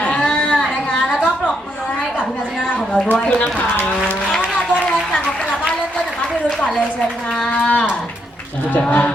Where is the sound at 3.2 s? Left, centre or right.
Left.